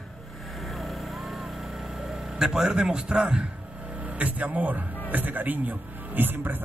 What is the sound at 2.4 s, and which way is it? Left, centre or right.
A man's voice, centre.